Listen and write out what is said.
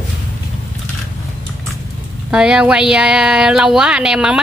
Rồi quay lâu quá anh em ăn.